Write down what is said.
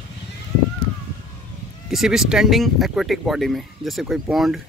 किसी भी standing aquatic body में, जैसे कोई पॉन्ड।